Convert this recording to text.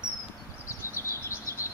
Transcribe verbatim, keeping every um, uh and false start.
(no speech)